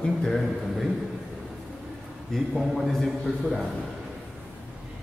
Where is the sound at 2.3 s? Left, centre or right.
Centre.